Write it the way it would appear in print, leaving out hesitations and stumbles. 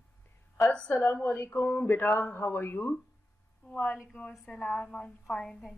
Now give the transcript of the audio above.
अस्सलाम वालेकुम बेटा, how are you? Walaikum assalam. I'm fine, thank.